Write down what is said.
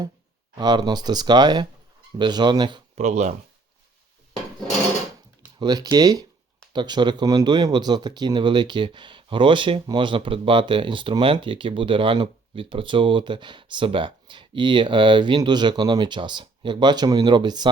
Гарно стискає, без жодних проблем. Легкий, так що рекомендую, бо за такі невеликі гроші можна придбати інструмент, який буде реально відпрацьовувати себе. І він дуже економить час. Як бачимо, він робить сам.